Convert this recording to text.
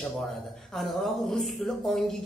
Boradi. Aniqrog'i, rus tili ongiga.